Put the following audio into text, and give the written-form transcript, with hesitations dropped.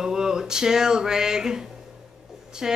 Whoa, chill, Rig. Chill.